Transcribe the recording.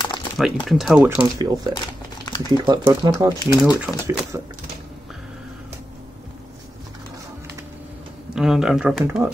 Like, you can tell which ones feel thick. If you collect Pokemon cards, you know which ones feel thick. And I'm dropping cards.